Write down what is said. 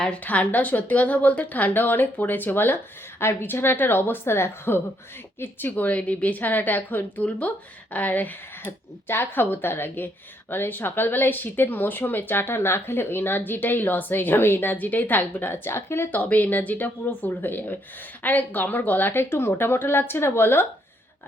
আর ঠান্ডা, সত্যি কথা বলতে ঠান্ডাও অনেক পড়েছে বলো। আর বিছানাটার অবস্থা দেখো, কিচ্ছু করিনি, বিছানাটা এখন তুলবো আর চা খাবো তার আগে। মানে সকালবেলায় শীতের মৌসুমে চাটা না খেলে এনার্জিটাই লস হয়ে যাবে, এনার্জিটাই থাকবে না। চা খেলে তবে এনার্জিটা পুরো ফুল হয়ে যাবে। আর আমার গলাটা একটু মোটা মোটা লাগছে না বলো?